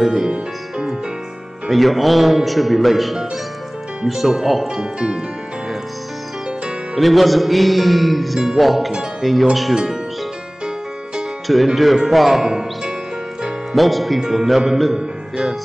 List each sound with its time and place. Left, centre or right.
0.0 s speech: centre
1.7 s music: centre
7.0 s music: centre
11.4 s music: centre
12.4 s music: centre
13.7 s music: centre
14.2 s speech: centre